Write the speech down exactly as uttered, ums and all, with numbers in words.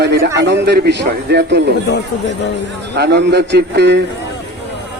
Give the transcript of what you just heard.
এটা আনন্দের বিষয় যে এত লোক আনন্দ চিত্তে।